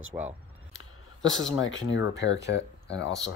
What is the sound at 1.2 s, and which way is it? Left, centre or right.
Speech, left.